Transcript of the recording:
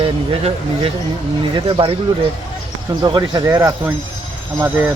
নিজেদের বাড়িগুলোরে সুন্দর করে সাজিয়ে রাখুন। আমাদের।